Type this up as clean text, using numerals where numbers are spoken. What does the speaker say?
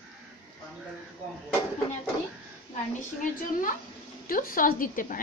এখানে আপনি গার্নিশিংয়ের জন্য একটু সস দিতে পারেন।